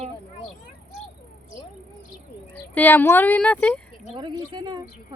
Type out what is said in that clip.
તે આ મોરવી નથી? મોરબી છે ને.